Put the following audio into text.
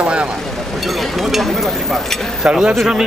Saluda a tus amigos.